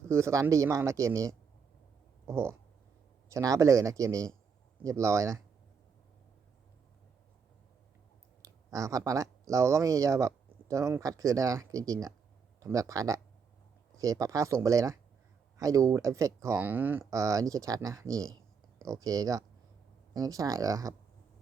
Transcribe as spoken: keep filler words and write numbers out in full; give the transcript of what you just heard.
คือ stun ดีมากนะเกมนี้ โอ้โห ชนะไปเลยนะเกมนี้ เรียบร้อยนะ อ่า พัดมาแล้ว เราก็ไม่จะแบบจะต้องพัดคืนได้นะจริงๆอ่ะผมอยากพัดอ่ะ โอเค ปรับภาพสูงไปเลยนะ ให้ดูเอฟเฟกต์ของเอ่อนี่ชัดๆนะ นี่ โอเคก็ งั้นชนะแล้วครับ